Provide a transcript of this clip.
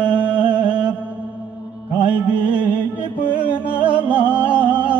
Că-ai veni până la